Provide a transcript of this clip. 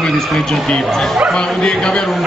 Dispregiativa, ma vuol dire che avere un